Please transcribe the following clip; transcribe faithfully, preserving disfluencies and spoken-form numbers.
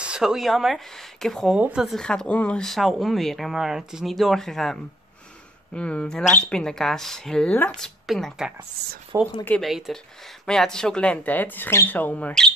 Zo jammer. Ik heb gehoopt dat het gaat om, zou omweren, maar het is niet doorgegaan. Mm, helaas pindakaas. Helaas pindakaas. Volgende keer beter. Maar ja, het is ook lente, hè? Het is geen zomer.